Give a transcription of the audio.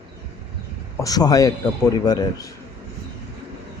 অসহায় একটা পরিবারের।